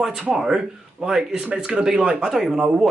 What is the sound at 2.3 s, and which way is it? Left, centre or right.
Speech, centre.